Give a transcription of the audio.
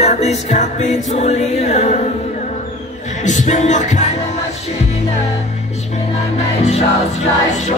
Werd nicht kapitulieren. Ich bin doch keine Maschine, ich bin ein Mensch aus Fleisch.